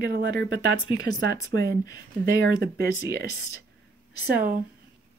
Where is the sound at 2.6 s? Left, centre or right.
Right.